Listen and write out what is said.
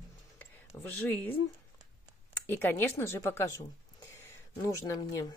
В жизнь. И, конечно же, покажу. Нужно мне.